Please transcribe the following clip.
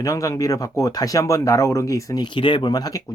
전용 장비를 받고 다시 한번 날아오른 게 있으니 기대해볼만 하겠군요.